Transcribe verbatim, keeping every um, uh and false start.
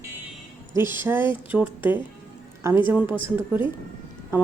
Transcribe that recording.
রিক্সায় চড়তে আমি যেমন পছন্দ করি।